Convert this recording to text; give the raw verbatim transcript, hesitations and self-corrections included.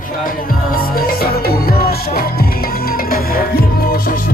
Нас у наших днів не можеш.